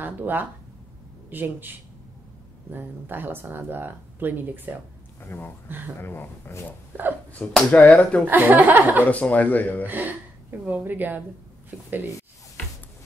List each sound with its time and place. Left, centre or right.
0.0 s speech: right
5.2 s speech: left
6.9 s speech: right
7.4 s speech: centre
7.7 s speech: left
8.3 s speech: right
9.0 s speech: left
9.8 s speech: right